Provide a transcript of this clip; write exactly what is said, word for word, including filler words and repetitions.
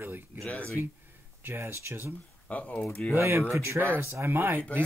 Really good Jazzy. rookie. Jazz Chisholm. Uh-oh, do you William have a rookie Contreras. I might.